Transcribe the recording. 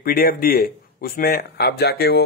PDF दिए, उसमें आप जाके वो।